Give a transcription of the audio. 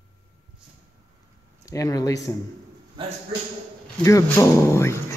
And release him. Nice. Good boy.